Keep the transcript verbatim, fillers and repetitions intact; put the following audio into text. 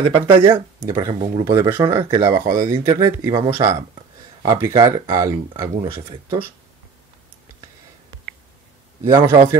De pantalla de, por ejemplo, un grupo de personas que la ha bajado de internet y vamos a aplicar al, algunos efectos. Le damos a la opción.